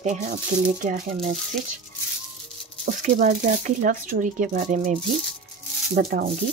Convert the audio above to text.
हैं आपके लिए क्या है मैसेज। उसके बाद मैं आपकी लव स्टोरी के बारे में भी बताऊंगी।